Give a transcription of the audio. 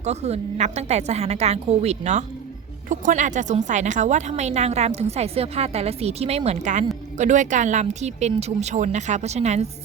ก็คือนับตั้งแต่สถานการณ์โควิดเนาะ ทุกคนอาจจะสงสัยนะคะว่าทำไมนางรำถึงใส่เสื้อผ้าแต่ละสีที่ไม่เหมือนกัน ก็ด้วยการรำที่เป็นชุมชนนะคะ เพราะฉะนั้น